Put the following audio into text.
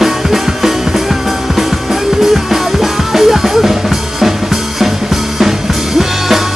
(no speech)